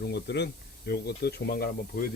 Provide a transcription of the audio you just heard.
이런 것들은 요것도 조만간 한번 보여드릴게요.